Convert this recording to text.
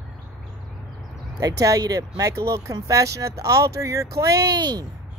They tell you to make a little confession at the altar, you're clean.